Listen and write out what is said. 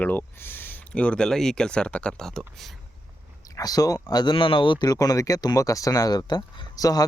ಇವ್ರದ್ದೆಲ್ಲ ಈ ಕೆಲಸ ಇರ್ತಕ್ಕಂಥದ್ದು. ಸೊ ಅದನ್ನು ನಾವು ತಿಳ್ಕೊಳೋದಕ್ಕೆ ತುಂಬ ಕಷ್ಟನೇ ಆಗುತ್ತೆ. ಸೊ.